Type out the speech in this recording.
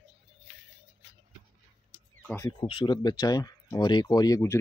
काफ़ी खूबसूरत बच्चा है। और एक और ये गुजरी।